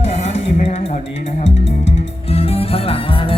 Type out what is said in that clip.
ฮะมีไหมฮะแถวนี้นะครับ ข้างหลังมาเลย